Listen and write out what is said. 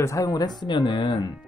사용을 했으면은.